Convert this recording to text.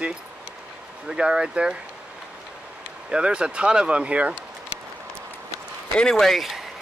See the guy right there? Yeah, there's a ton of them here. Anyway,